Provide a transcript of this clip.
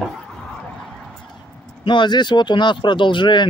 Ну а здесь вот у нас продолжение.